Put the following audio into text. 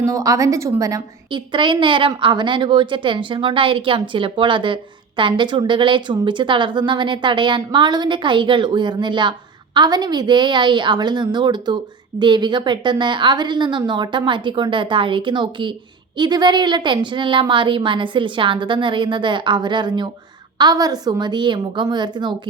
അവന്റെ ചുംബനം. ഇത്രയും നേരം അവനനുഭവിച്ച ടെൻഷൻ കൊണ്ടായിരിക്കാം ചിലപ്പോൾ അത്. തന്റെ ചുണ്ടുകളെ ചുംബിച്ച് തളർത്തുന്നവനെ തടയാൻ മാളുവിന്റെ കൈകൾ ഉയർന്നില്ല. അവന് വിധേയയായി അവൾ നിന്നുകൊടുത്തു. ദേവിക പെട്ടെന്ന് അവരിൽ നിന്നും നോട്ടം മാറ്റിക്കൊണ്ട് താഴേക്ക് നോക്കി. ഇതുവരെയുള്ള ടെൻഷനെല്ലാം മാറി മനസ്സിൽ ശാന്തത നിറയുന്നത് അവരറിഞ്ഞു. അവർ സുമതിയെ മുഖമുയർത്തി നോക്കി.